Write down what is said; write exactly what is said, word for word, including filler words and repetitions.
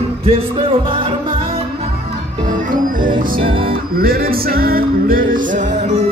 This little light of mine, let it shine, let it shine.